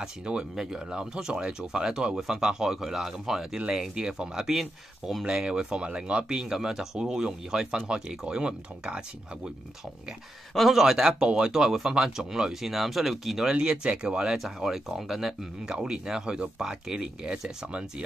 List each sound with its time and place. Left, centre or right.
0.0 s speech: centre
10.5 s speech: centre
11.5 s speech: centre
13.5 s speech: centre